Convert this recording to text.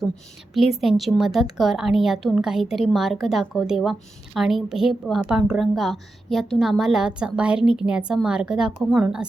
तू please त्यांची मदत कर आणि यातून काहीतरी मार्ग दाखव देवा आणि हे पांडुरंगा, यातून आम्हाला बाहेर निघण्याचा मार्ग दाखव म्हणून.